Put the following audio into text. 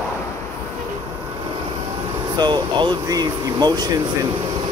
So all of these emotions and